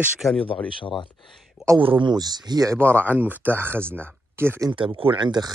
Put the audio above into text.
ليش كان يضعوا الإشارات أو الرموز؟ هي عبارة عن مفتاح خزنة. كيف أنت بكون عندك.